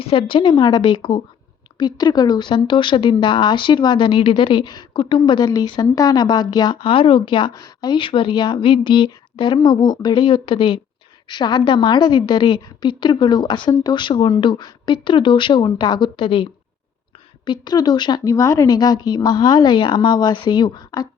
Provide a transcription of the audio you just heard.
ವಿಸರ್ಜನೆ ಮಾಡಬೇಕು. ಪಿತೃಗಳು ಸಂತೋಷದಿಂದ ಆಶೀರ್ವಾದ ನೀಡಿದರೆ ಕುಟುಂಬದಲ್ಲಿ ಸಂತಾನ ಭಾಗ್ಯ, ಆರೋಗ್ಯ, ಐಶ್ವರ್ಯ, ವಿದ್ಯೆ, ಧರ್ಮವು ಬೆಳೆಯುತ್ತದೆ. ಶ್ರಾದ್ದ ಮಾಡದಿದ್ದರೆ ಪಿತೃಗಳು ಅಸಂತೋಷಗೊಂಡು ಪಿತೃದೋಷ ಉಂಟಾಗುತ್ತದೆ. ಪಿತೃದೋಷ ನಿವಾರಣೆಗಾಗಿ ಮಹಾಲಯ ಅಮಾವಾಸ್ಯೆಯು.